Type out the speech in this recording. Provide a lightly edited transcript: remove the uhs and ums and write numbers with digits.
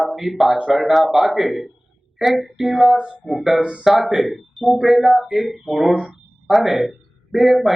ની પાછળના ભાગે એક્ટિવા સ્કૂટર સાથે ઉભેલા એક પુરુષ અને બે.